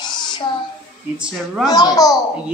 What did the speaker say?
It's a rubber.